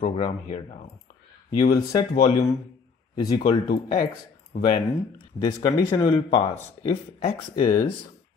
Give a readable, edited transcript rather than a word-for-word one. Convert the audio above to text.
program here now. You will set volume is equal to x when this condition will pass. If x is